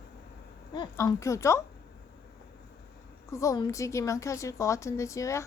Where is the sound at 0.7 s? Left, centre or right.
Centre.